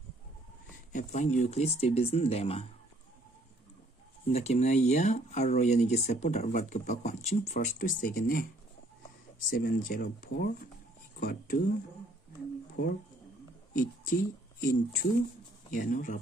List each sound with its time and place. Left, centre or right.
0.9 s speech: left
4.3 s speech: left
9.5 s speech: left
12.8 s speech: left
14.6 s speech: left